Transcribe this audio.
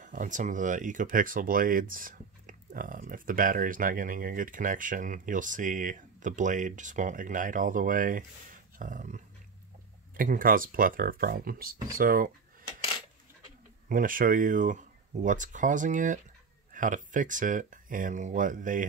On some of the EcoPixel blades, if the battery is not getting a good connection, you'll see the blade just won't ignite all the way. It can cause a plethora of problems. So I'm going to show you what's causing it, how to fix it, and what they